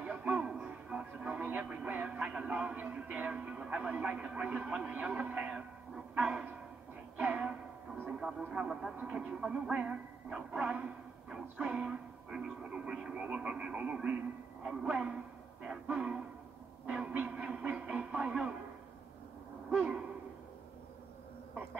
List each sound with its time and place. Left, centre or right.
0.0 s music: right
1.9 s speech: right
7.2 s music: right
8.1 s speech: centre
11.3 s speech: centre
16.8 s a sound: centre
17.9 s music: centre